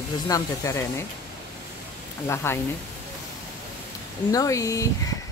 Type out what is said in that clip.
Znam te tereny Lahainy. No i